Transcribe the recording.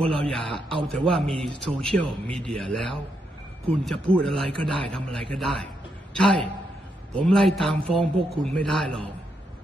เราอย่าเอาแต่ว่ามีโซเชียลมีเดียแล้ว คุณจะพูดอะไรก็ได้ทำอะไรก็ได้ ใช่ ผมไล่ตามฟ้องพวกคุณไม่ได้หรอก